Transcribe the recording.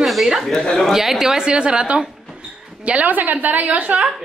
Ya te iba a decir hace rato. ¿Ya le vamos a cantar a Joshua?